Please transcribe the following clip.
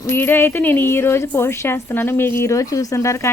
Video అయితే నేను ఈ రోజు పోస్ట్ చేస్తున్నాను, మీకు ఈ రోజు చూస్తుంటారు. కానీ.